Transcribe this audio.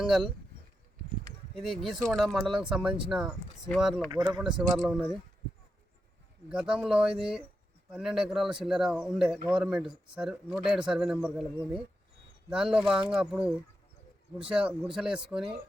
వరంగల్ ఇది గీసుగొండ మండలంకి సంబంధించిన శివార్లో, గొర్రెకొండ శివార్లో ఉన్నది. గతంలో ఇది 12 ఎకరాల చిల్లర ఉండే government 107 survey number గల భూమి. దానిలో భాగంగా అప్పుడు గుడిసెలు వేసుకొని.